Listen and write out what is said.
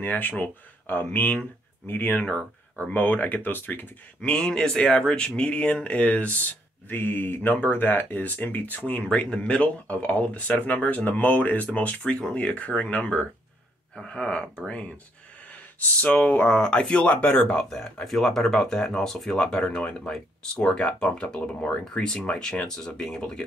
National mean, median, or mode. I get those three confused. Mean is the average. Median is the number that is in between, right in the middle of all of the set of numbers, and the mode is the most frequently occurring number. Haha, brains. So I feel a lot better about that. I feel a lot better about that, and also feel a lot better knowing that my score got bumped up a little bit more, increasing my chances of being able to get